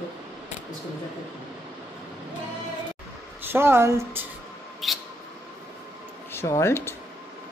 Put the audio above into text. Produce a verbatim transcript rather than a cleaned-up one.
उसको बचा के। Salt, salt.